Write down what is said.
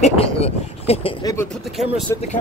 Hey, but put the camera, set the camera.